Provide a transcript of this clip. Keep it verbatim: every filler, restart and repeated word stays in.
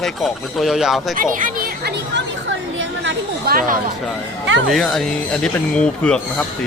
ไส้กรอกเป็นตัวยาวๆไส้กรอก อันนี้อันนี้อันนี้ก็มีคนเลี้ยงแล้วนะที่หมู่บ้าน ใช่ เราอะ ใช่ตรงนี้อันนี้อันนี้เป็นงูเผือกนะครับสี